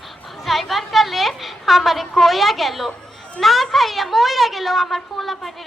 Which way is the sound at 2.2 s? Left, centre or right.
Centre.